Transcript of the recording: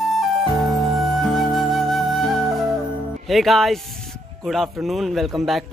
Hey guys, good afternoon, welcome back.